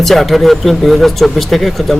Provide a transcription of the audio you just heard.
18 April 2024 থেকে। যেমন।